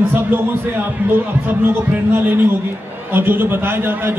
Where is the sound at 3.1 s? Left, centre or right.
Right.